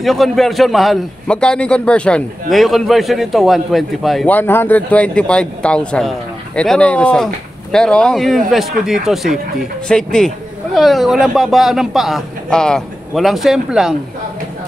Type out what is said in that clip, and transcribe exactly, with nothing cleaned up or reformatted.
Yung conversion mahal. Magkano yung conversion? Ngayon conversion nito one twenty-five. one hundred twenty-five thousand. Ito na yung result. Pero, ang invest ko dito, safety. Safety. Wala, walang babaan ng paa. Ah. Walang semplang.